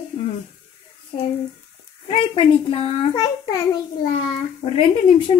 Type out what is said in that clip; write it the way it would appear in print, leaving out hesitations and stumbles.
Fry பண்ணிக்கலாம். ஒரு 2 நிமிஷம்.